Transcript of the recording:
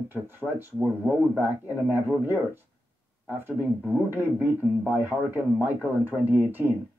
To threats were rolled back in a matter of years. After being brutally beaten by Hurricane Michael in 2018,